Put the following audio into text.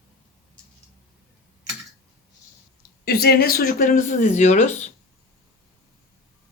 Üzerine sucuklarımızı diziyoruz.